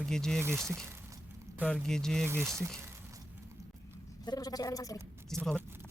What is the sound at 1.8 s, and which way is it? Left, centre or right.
Speech, centre.